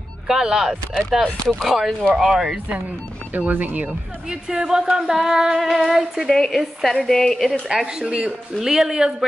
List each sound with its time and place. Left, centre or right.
0.3 s female singing: centre
1.1 s speech: centre
1.6 s female singing: centre
3.3 s speech: right
4.3 s female singing: centre
6.3 s a woman's voice: centre
7.6 s female singing: centre
8.0 s female singing: centre
8.3 s female singing: centre